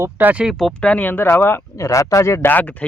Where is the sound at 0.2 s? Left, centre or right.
Right.